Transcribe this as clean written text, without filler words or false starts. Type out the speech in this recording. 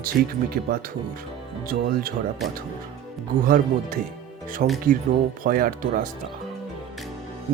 ঝিকমিকে পাথর, জল ঝরা পাথর, গুহার মধ্যে সংকীর্ণ ভয়ার্ত রাস্তা।